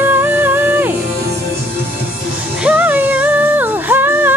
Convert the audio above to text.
Life.